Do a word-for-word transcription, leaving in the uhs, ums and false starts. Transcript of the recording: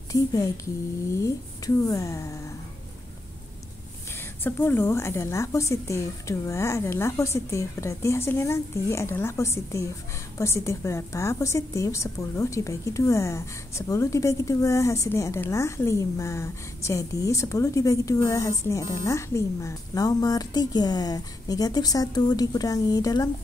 Dibagi dua. sepuluh adalah positif, dua adalah positif, berarti hasilnya nanti adalah positif. Positif berapa? Positif sepuluh dibagi dua. sepuluh dibagi dua hasilnya adalah lima. Jadi sepuluh dibagi dua hasilnya adalah lima. Nomor tiga, negatif satu dikurangi dalam